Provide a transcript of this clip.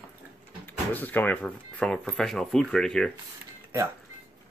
This is coming from a professional food critic here. Yeah.